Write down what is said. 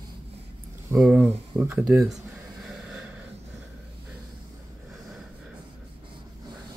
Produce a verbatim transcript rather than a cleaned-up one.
Whoa, look at this.